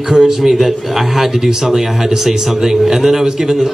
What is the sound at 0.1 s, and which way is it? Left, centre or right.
Speech, centre.